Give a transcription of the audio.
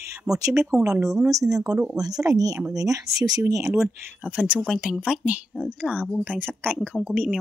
Một chiếc bếp không lò nướng nó có độ rất là nhẹ mọi người nhá, siêu siêu nhẹ luôn. Ở phần xung quanh thành vách này rất là vuông thành sắc cạnh, không có bị méo.